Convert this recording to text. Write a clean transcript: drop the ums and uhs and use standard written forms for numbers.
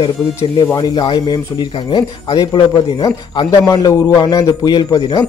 தற்போது சென்னை வானிலை ஆய்வு மையம் சொல்லியிருக்காங்க. அதே போல் பார்த்தீங்கன்னா அந்தமானில் உருவான அந்த புயல் பார்த்தீங்கன்னா